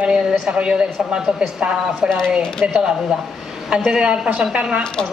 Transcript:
Y en el desarrollo del formato que está fuera de toda duda. Antes de dar paso a Encarna, os